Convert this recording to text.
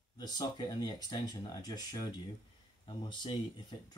The socket and the extension that I just showed you, and we'll see if it